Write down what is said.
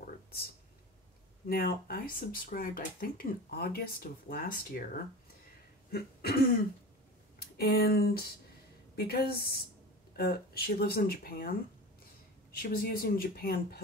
Now, I subscribed, I think, in August of last year, and because she lives in Japan, she was using Japan.